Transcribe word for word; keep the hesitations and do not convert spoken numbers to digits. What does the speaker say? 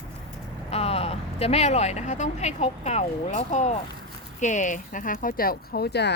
เอ่อจะไม่อร่อยนะคะ ต้องให้เขาเก่าแล้วก็แก่นะคะเขาจะเขาจะ